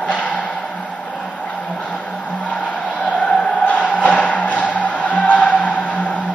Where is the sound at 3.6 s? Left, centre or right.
Left.